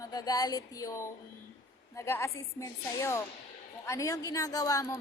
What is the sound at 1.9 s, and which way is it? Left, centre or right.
A woman's voice, centre.